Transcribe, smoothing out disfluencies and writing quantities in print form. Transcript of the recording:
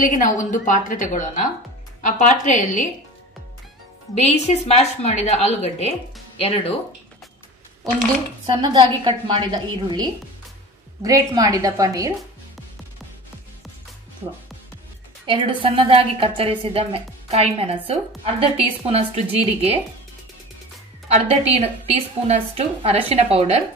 ಇಲ್ಲಿಗೆ ನಾವು ಒಂದು ಪಾತ್ರೆ ತಗೊಳ್ಳೋಣ. ಆ ಪಾತ್ರೆಯಲ್ಲಿ ಬೇಯಿಸಿ ಸ್ಮ್ಯಾಶ್ ಮಾಡಿದ ಆಲೂಗಡ್ಡೆ 2, ಒಂದು ಸಣ್ಣದಾಗಿ ಕಟ್ ಮಾಡಿದ ಈರುಳ್ಳಿ, ಗ್ರೇಟ್ ಮಾಡಿದ ಪನೀರ್, 2 ಸಣ್ಣದಾಗಿ ಕತ್ತರಿಸಿದ ಕಾಯಿ ಮೆಣಸು, ಅರ್ಧ ಟೀ ಸ್ಪೂನ್ ಅಷ್ಟು ಜೀರಿಗೆ, ಅರ್ಧ ಟೀ ಸ್ಪೂನ್ ಅಷ್ಟು ಅರಶಿನ ಪೌಡರ್.